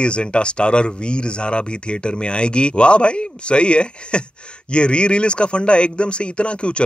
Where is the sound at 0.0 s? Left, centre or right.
Left.